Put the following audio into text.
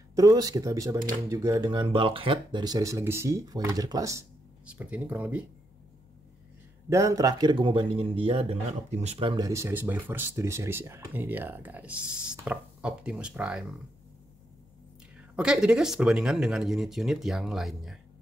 Terus kita bisa bandingin juga dengan Bulkhead dari series Legacy Voyager Class. Seperti ini kurang lebih. Dan terakhir gue mau bandingin dia dengan Optimus Prime dari series Bioverse Studio Series ya. Ini dia guys, truk Optimus Prime. Oke, itu dia guys perbandingan dengan unit-unit yang lainnya.